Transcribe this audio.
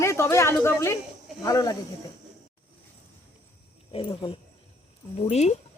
তবে আলু কাবলি ভালো লাগে খেতে। এই দেখুন বুড়ি।